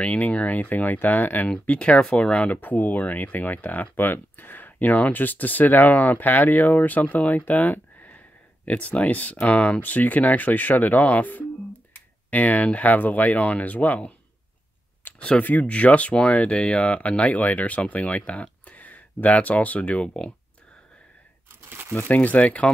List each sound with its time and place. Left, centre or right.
0.0 s speech: left
1.5 s speech: centre
15.1 s speech: centre
21.9 s speech: left